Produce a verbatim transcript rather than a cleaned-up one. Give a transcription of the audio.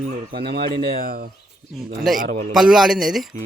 పందెం ఆడిండే. అంటే పళ్ళు ఆడింది ఇది.